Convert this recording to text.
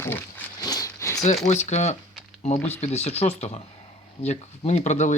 От. Це оська, мабуть, з 56-го. Як мені продали.